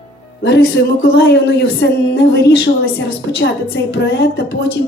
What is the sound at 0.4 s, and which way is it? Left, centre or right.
A woman's voice, left.